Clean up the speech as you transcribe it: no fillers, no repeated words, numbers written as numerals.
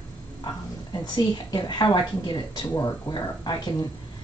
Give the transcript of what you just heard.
And see how I can get it to work where I can.